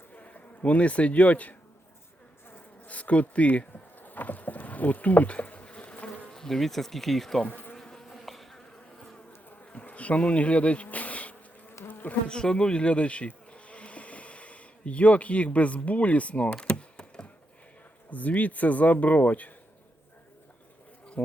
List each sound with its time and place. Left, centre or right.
0.1 s insect: left
2.8 s bee: left
6.3 s bee: centre
7.4 s bee: left
7.8 s insect: centre
9.7 s bee: left
12.3 s bee: centre
16.6 s a sound: centre
18.1 s speech: left